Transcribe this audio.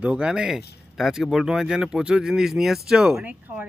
দোকানে? তা আজকে বল্টু মামার জন্য প্রচুর জিনিস নিয়ে এসছো। অনেক খাবার।